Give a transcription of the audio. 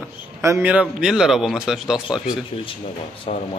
Hem mira neler bu mesela şu доставка si? To'rt ichida bor. Sari.